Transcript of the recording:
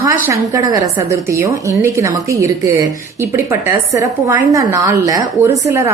சங்கடகர சதுர்த்தியும் இன்னைக்கு நமக்கு இருக்கு. இப்படிப்பட்ட சிறப்பு வாய்ந்த நாள்ல ஒரு சிலர்